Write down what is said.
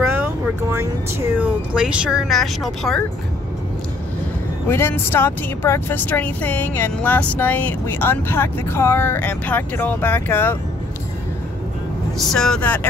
We're going to Glacier National Park. We didn't stop to eat breakfast or anything, and last night we unpacked the car and packed it all back up so that